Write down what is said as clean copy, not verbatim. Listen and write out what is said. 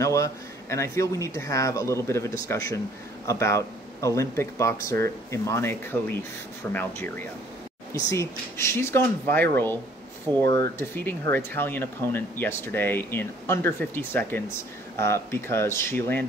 Noah, and I feel we need to have a little bit of a discussion about Olympic boxer Imane Khelif from Algeria. You see, she's gone viral for defeating her Italian opponent yesterday in under 50 seconds because she landed